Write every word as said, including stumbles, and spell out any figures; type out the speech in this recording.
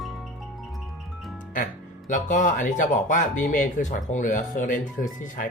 อ่ะ แล้วก็อันนี้จะบอกว่า remain คือช็อตคงเหลือ current คือที่ใช้